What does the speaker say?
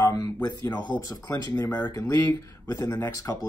with, you know, hopes of clinching the American League within the next couple